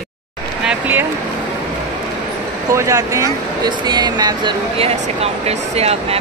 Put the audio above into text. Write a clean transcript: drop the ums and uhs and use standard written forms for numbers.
Map लिया, खो जाते हैं तो इसलिए मैप ज़रूरी है। ऐसे काउंटर्स से आप मैप।